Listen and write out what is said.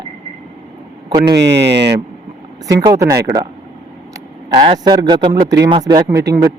కొన్ని సింక్ అవుతున్నాయి ఇక్కడ. యాజ్ సార్ గతంలో 3 months back meeting.